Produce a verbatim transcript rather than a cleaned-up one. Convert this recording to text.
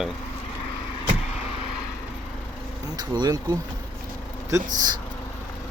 От, хвилинку. Тиц.